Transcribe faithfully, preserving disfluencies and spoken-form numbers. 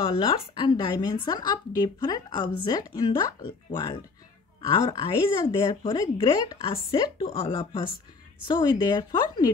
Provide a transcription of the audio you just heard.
Colors and dimension of different objects in the world. Our eyes are therefore a great asset to all of us. So we therefore need.